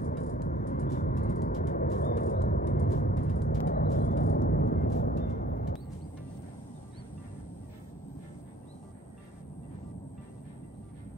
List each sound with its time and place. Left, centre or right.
0.0 s vehicle: left